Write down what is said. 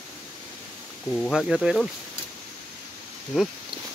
Kuha kita to idol.